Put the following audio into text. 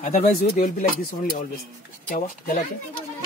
Otherwise they will be like this only always. क्या हुआ, जला क्या?